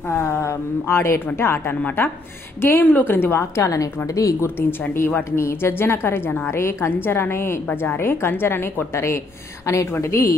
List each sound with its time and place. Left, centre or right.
0.1 s a woman's voice: left
4.6 s a woman's voice: left